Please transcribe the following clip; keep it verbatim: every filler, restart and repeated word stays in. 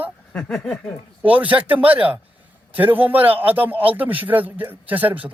Onu çektim var ya. Telefon var ya, adam aldı mı şifre keserim sana.